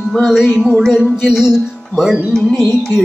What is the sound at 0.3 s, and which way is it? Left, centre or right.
Music, centre.